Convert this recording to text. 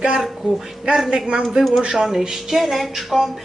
Garnek mam wyłożony ściereczką.